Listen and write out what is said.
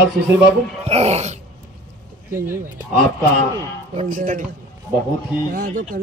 सुशील बाबू, आपका बहुत ही।